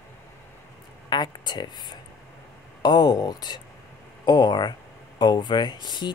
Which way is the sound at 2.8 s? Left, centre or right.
Left.